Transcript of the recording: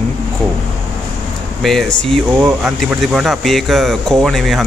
කෝ. මේ CO අන්තිමට තිබුණාට අපි ඒක කෝ නෙමෙයි.